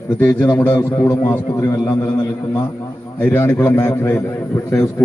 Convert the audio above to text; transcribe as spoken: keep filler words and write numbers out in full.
പ്രത്യേകിച്ച് നമ്മുടെ സ്കൂളും ആസ്പത്രിയും എല്ലാം നിലനിൽക്കുന്ന ഐരാണിക്കുളം മേഖലയിൽ പക്ഷേ സ്കൂൾ.